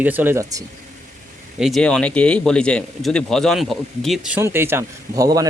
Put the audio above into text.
দিকে চলে যাচ্ছি। এই যে অনেকেই বলি যে যদি ভজন গীত শুনতেই চান, ভগবানের।